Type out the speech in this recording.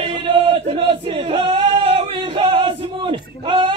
ناسيها ويخاسمون.